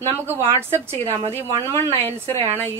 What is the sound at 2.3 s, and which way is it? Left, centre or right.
Speech, left.